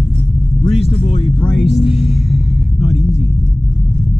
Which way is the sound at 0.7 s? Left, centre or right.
Left.